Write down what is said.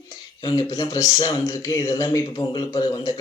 இவங்க இப்போ தான் ஃப்ரெஷ்ஷாக வந்திருக்கு. இதெல்லாமே இப்போ பொங்கலுக்கு பிறகு வந்த.